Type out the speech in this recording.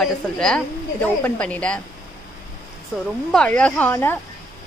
சொல்கிறேன், இதை ஓப்பன் பண்ணிட்டேன். ஸோ ரொம்ப அழகான.